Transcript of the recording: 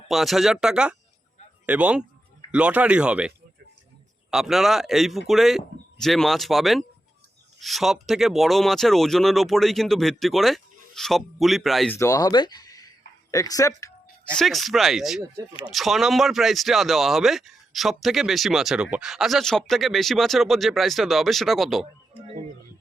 5,000 টাকা এবং লটারি হবে। আপনারা এই পুকুরে যে মাছ পাবেন, সব থেকে বড় মাছের ওজনের ওপরেই কিন্তু ভিত্তি করে সবগুলি প্রাইজ দেওয়া হবে, except six prize. 6 নম্বর প্রাইজটা দেওয়া হবে সব থেকে বেশি মাছের ওপর। আচ্ছা, সব থেকে বেশি মাছের ওপর যে প্রাইসটা দেওয়া হবে সেটা কত?